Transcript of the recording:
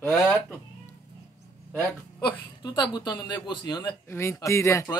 Certo. Certo. Oxe, tu tá botando negociando, né? Mentira.